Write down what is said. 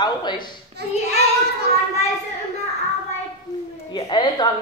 Traurig? Die Eltern, weil sie immer arbeiten müssen. Die Eltern.